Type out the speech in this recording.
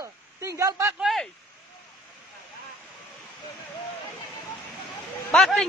Tinggal Pak, weh. Pak, tinggal.